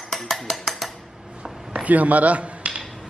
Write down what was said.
कि हमारा।